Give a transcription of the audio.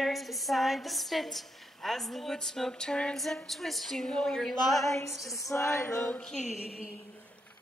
Beside the spit, as the wood smoke turns and twists, you owe your lives to Sligo Key.